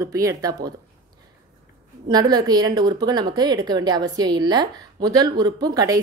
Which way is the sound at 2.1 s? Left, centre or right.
Centre.